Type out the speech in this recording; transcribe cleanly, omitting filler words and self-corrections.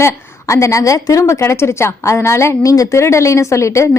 அந்த நகை திரும்ப கிடைச்சிருச்சா, அதனால நீங்க திருடலைன்னு சொல்லிட்டு.